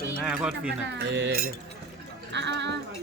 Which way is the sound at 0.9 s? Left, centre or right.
Right.